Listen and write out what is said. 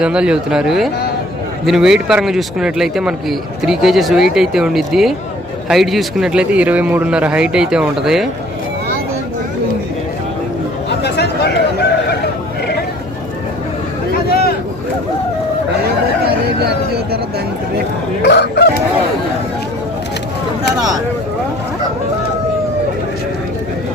500 చెబుతున్నారు. దీని వెయిట్ పరంగా చూసుకున్నట్లయితే మనకి 3 kgs wait అయితే ఉండిద్ది. హైట్ చూసుకున్నట్లయితే 23.5 హైట్ అయితే ఉంటుంది.